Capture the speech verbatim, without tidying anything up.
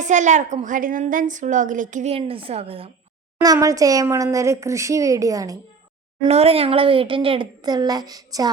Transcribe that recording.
എല്ലാവർക്കും ഹരിനന്ദൻസ് വ്ളോഗിലേക്ക് വീണ്ടും സ്വാഗതം. നമ്മൾ ചെയ്യാൻ പോകുന്നത് ഒരു കൃഷി വീഡിയോ ആണ്. കണ്ണൂർ ഞങ്ങളെ വീട്ടിന്റെ അടുത്തുള്ള.